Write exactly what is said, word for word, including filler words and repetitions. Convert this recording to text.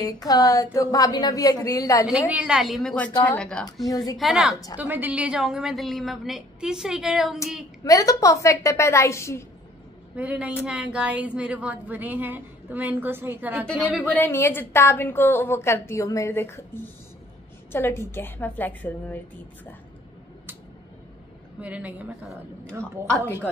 देखा तो भाभी ने भी एक रील डाली है, मैंने रील डाली, मेरे को अच्छा लगा म्यूजिक है ना। तो मैं दिल्ली जाऊंगी, मैं दिल्ली में अपने तीस सही कराऊंगी। मेरे तो परफेक्ट है पैदाइशी। मेरे नहीं है गाइस, मेरे बहुत बुरे हैं, तो मैं इनको सही करा। इतने भी बुरे नहीं है जितना आप इनको वो करती हो। मेरे देखो, चलो ठीक है, मैं फ्लैक्स करूंगी मेरे तीस का। मेरे नहीं है, मैं करा लूंगी। हाँ, आपके।